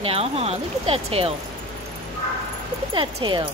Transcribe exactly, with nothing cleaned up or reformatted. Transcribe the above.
Now, huh? Look at that tail. Look at that tail.